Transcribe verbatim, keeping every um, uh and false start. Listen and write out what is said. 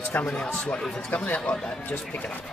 It's coming out slow. If it's coming out like that, just pick it up.